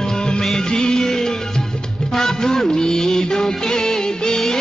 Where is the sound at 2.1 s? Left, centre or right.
Centre.